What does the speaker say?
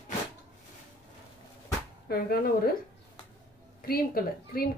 அழகான ஒரு cream colour. Cream.